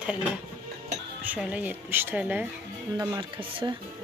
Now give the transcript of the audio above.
TL. Şöyle 70 TL. Bunda markası.